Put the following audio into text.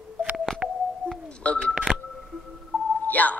Love it. Yeah.